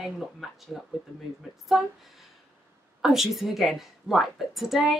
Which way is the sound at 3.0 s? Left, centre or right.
Centre.